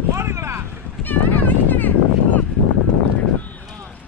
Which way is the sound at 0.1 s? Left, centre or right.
Right.